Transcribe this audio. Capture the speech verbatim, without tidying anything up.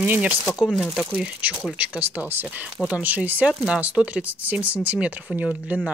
У меня не распакованный вот такой чехольчик остался. Вот он шестьдесят на сто тридцать семь сантиметров у него длина.